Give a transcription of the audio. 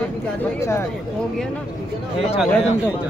हो गया ना।